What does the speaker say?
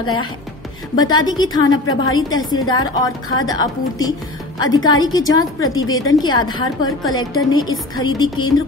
गया है। बता दें कि थाना प्रभारी, तहसीलदार और खाद्य आपूर्ति अधिकारी के जांच प्रतिवेदन के आधार पर कलेक्टर ने इस खरीदी केंद्र।